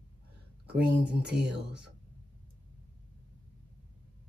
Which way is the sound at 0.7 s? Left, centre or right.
Centre.